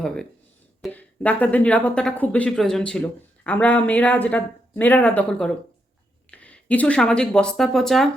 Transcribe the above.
হবে। ডাক্তারদের নিরাপত্তাটা খুব বেশি প্রয়োজন ছিল। আমরা মেয়েরা, যেটা মেয়েরা রাত দখল করো, কিছু সামাজিক বস্তা পচা।